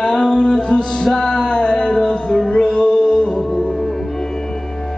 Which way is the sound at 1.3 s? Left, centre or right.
Left.